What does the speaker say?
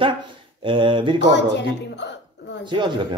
Vi ricordo Oggi è la prima volta. Sì, oggi è la prima.